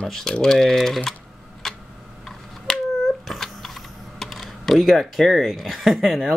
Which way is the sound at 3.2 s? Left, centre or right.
Centre.